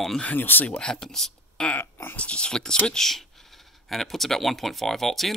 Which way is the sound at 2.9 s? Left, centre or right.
Centre.